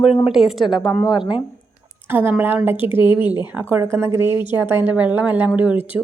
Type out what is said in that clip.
പുഴുങ്ങുമ്പോൾ taste അല്ല. അപ്പോൾ അമ്മ പറഞ്ഞേ അത് നമ്മളാ ഉണ്ടാക്കിയ ഗ്രേവി ഇല്ലേ, ആ കുഴക്കുന്ന ഗ്രേവിക്കകത്ത് അതിന്റെ വെള്ളമെല്ലാം കൂടി ഒഴിച്ചു.